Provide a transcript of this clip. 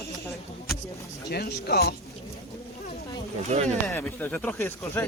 Ciężko. Nie, myślę, że trochę jest korzeni.